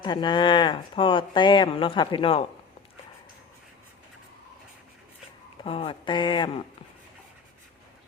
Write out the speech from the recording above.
ฒนาพ่อแต้มเนาะค่ะพี่น้อง พ่อแต้ม